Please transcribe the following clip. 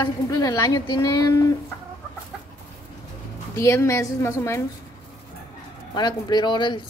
Casi cumplen el año, tienen 10 meses más o menos. Van a cumplir ahora el